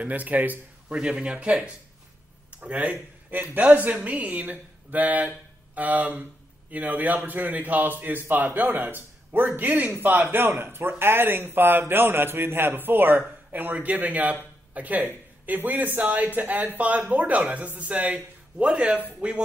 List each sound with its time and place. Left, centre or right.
0.0 s speech: right
0.9 s speech: centre